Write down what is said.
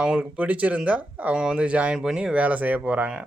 அவங்களுக்கு பிடிச்சிருந்தா அவங்க வந்து ஜாயின் பண்ணி வேலை செய்ய போகிறாங்க.